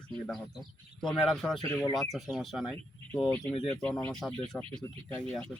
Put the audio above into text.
সুবিধা হতো। তো ম্যাডাম সরাসরি বললো, আচ্ছা সমস্যা নাই, তো তুমি যেহেতু অন্যান্য সাবজেক্ট সব কিছু ঠিকঠাকই আছে।